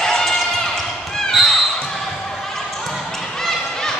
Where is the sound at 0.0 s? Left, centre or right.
Centre.